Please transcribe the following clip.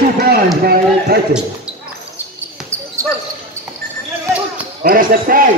2 points by Titan. Oras na.